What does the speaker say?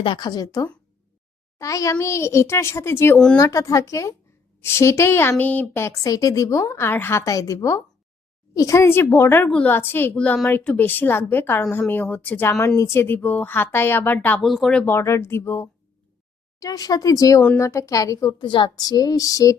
দেখা যেত। তাই আমি এটার সাথে যে ওড়নাটা থাকে সেটাই আমি ব্যাক সাইডে দিব আর হাতায় দিব। এখানে যে বর্ডারগুলো আছে এগুলো আমার একটু বেশি লাগবে, কারণ আমি হচ্ছে জামার নিচে দিব, হাতায় আবার ডাবল করে বর্ডার দিব। এটার সাথে যে ওড়নাটা ক্যারি করতে যাচ্ছে।